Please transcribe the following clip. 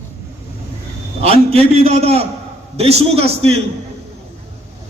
आणि KB दादा देशमुख असतील.